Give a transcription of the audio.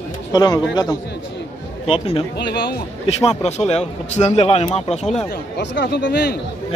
Valeu, meu obrigadão. Top mesmo. Vamos levar uma? Deixa uma próxima, eu levo. Tô precisando levar mesmo, uma próxima eu levo. Então, passa o cartão também.